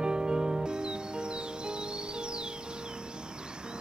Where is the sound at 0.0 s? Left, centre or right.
Right.